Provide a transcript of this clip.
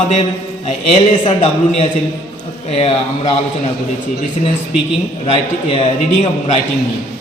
আমাদের LSRW নিয়ে আছে, আমরা আলোচনা করেছি, listening, speaking, reading এবং রাইটিং নিয়ে।